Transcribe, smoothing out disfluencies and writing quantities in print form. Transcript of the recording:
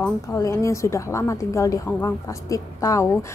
Kalian yang sudah lama tinggal di Hong Kong pasti tahu.